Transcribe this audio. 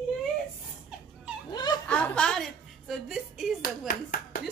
Yes! I found it. So this is the one.